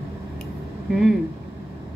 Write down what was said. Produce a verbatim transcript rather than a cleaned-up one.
Hmm.